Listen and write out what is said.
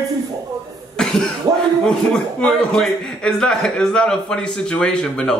Wait, it's not a funny situation, but no.